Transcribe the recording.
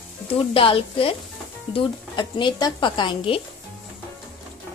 दूध डालकर दूध अटने तक पकाएंगे।